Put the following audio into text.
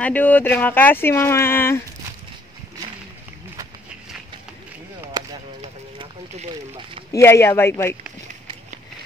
Aduh, terima kasih, Mama. Iya, baik-baik.